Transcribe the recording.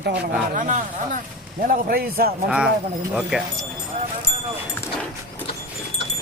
నేను ఒక ప్రైజ్ ఇస్తా. ఓకే.